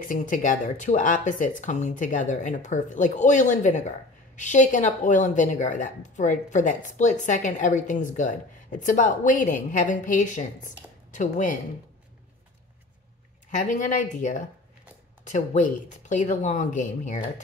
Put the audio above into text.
Together, two opposites coming together in a perfect, like oil and vinegar, shaking up oil and vinegar, that for that split second, everything's good. It's about waiting, having patience to win, having an idea to wait, play the long game here.